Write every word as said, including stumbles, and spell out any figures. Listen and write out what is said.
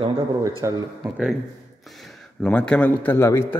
Tengo que aprovecharlo, ¿ok? Lo más que me gusta es la vista.